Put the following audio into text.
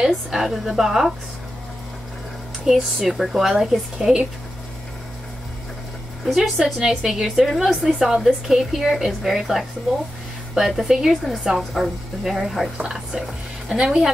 Is out of the box. He's super cool. I like his cape. These are such nice figures. They're mostly solid. This cape here is very flexible, but the figures themselves are very hard plastic. And then we have